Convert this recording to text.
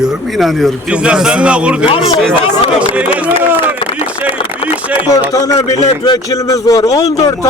İnanıyorum ki Biz de seninle gurur duyuyoruz. Büyükşehir, büyükşehir. 14 tane milletvekilimiz var. 14.